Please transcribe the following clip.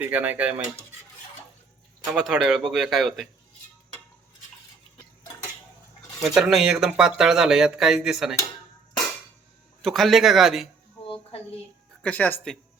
का नाही काय माहिती. थांबा थोड्या वेळ, बघूया काय होतंय. मित्रांनो, हे एकदम पातळ झालं, यात काहीच दिसत नाही. तू खाल्ली का का आधी? हो, खाल्ली. कशी असते?